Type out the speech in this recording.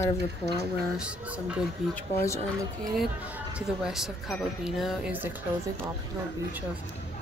Of the port where some good beach bars are located. To the west of Cabopino is the clothing optional beach of